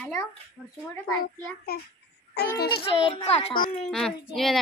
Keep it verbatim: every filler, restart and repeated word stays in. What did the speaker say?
Hello, കുറച്ചും കൂടെ കളിക്കുക. ചെരുപ്പാ. ആ, ഇനി.